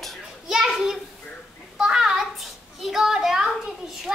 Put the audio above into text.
Yeah, he got out and he.